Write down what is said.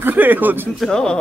그래요, 진짜.